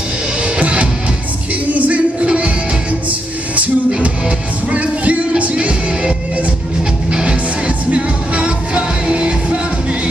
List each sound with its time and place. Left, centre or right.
0.4 s music: right
1.5 s music: right
6.8 s music: centre